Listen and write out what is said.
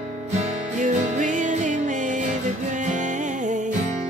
You really made the grade.